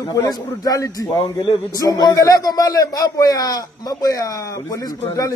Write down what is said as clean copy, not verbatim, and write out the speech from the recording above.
Police brutality. Si Waongelee vitu kama hizo. Uongeleko male mambo ya police brutality.